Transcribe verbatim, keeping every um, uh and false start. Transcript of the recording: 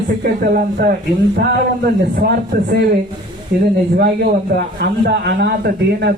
ಸಿಕ್ಕೈತಲ್ಲ ಅಂತ ಇಂಥ ಒಂದು ನಿಸ್ವಾರ್ಥ ಸೇವೆ ಇದು ನಿಜವಾಗಿ ಒಂದು ಅಂಧ ಅನಾಥ ದೀನ.